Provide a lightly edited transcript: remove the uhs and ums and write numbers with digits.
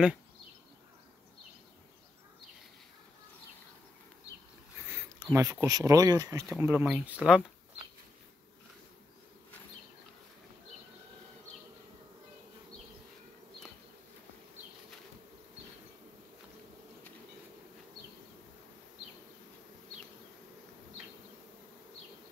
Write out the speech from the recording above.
Am mai făcut șuroiuri, ăștia umblă mai slab.